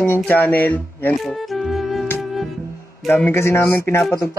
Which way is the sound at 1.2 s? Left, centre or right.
Centre.